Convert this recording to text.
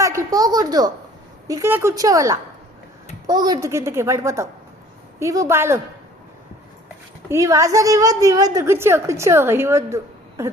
అట్లా పోకూడదు, ఇక్కడే కూర్చోవాల, పోకూడదు కిందకి, పడిపోతావు. ఇవ్వు బాలు, ఈ వాసన ఇవ్వద్దు, ఇవ్వద్దు, కూర్చో కూర్చో, ఇవ్వద్దు.